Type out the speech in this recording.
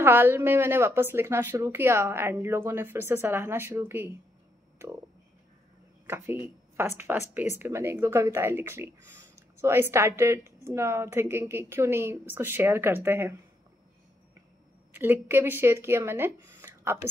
हाल में मैंने वापस लिखना शुरू किया एंड लोगों ने फिर से सराहना शुरू की, तो काफ़ी fast fast pace पे मैंने एक दो कविताएं लिख ली। सो I started thinking कि क्यों नहीं उसको शेयर करते हैं। लिख के भी शेयर किया मैंने। आप।